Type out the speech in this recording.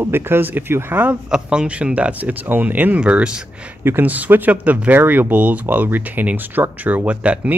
Because if you have a function that's its own inverse, you can switch up the variables while retaining structure. What that